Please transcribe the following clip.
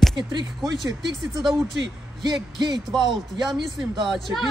Trik koji će Tiksica da uči je Gate Vault. Ja mislim da će